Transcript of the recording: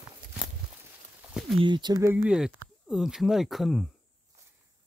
이 절벽 위에 엄청나게 큰